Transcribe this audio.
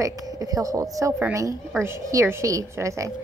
Quick, if he'll hold still for me, or he or she, should I say.